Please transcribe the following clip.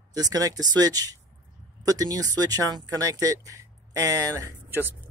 Disconnect the switch, put the new switch on, connect it, and just